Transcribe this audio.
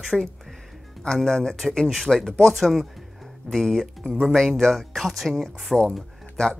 And then to insulate the bottom, the remainder cutting from that